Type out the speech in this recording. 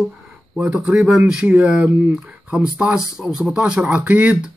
وتقريبا شيء 15 أو 17 عقيد.